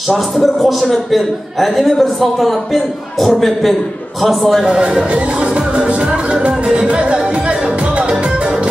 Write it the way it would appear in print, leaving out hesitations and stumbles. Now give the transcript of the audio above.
Жақсы бір қошеметпен, әдемі бір салтанатпен, құрметпен қарсы алайық, ағайындар.